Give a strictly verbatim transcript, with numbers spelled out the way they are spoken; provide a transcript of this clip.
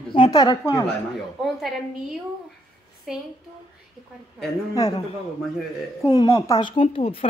Ontem era quanto? Lá é maior. Ontem era mil cento e quarenta e nove. É, não, não é tanto valor, mas é... Com montagem, com tudo.